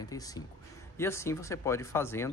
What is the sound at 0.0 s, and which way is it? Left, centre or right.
Speech, centre.